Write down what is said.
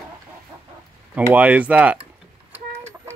And why is that?